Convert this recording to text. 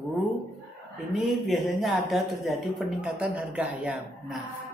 Ini biasanya ada terjadi peningkatan harga ayam. Nah,